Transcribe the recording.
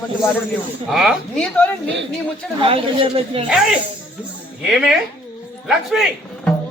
వాడు నీవు. ఆ? నీతోనే నీ ముచ్చట నాకు. ఏయ్! ఏమే లక్ష్మి?